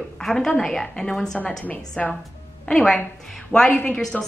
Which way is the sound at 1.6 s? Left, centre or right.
Left.